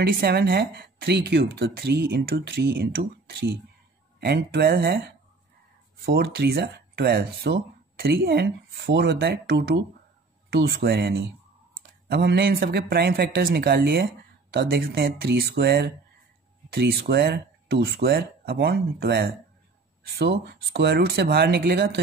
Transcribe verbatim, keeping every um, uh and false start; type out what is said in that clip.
Twenty seven है three cube, तो three into three into three and twelve है four three ज़ा twelve, so three and four होता है to to to square. यानी अब हमने इन सब के प्राइम फैक्टर्स निकाल लिए, तो आप देख सकते हैं three square three square two square upon twelve. So square root से बाहर निकलेगा तो।